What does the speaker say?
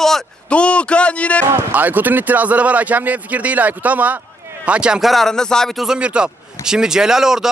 Doğukan yine. Aykut'un itirazları var. Hakemle hemfikir değil Aykut ama hakem kararında sabit, uzun bir top. Şimdi Celal orada.